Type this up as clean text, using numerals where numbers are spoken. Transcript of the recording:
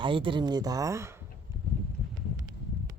아이들입니다.